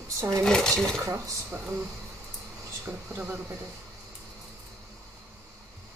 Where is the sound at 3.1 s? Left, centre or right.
Right.